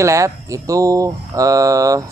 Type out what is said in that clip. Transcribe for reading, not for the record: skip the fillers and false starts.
Itu.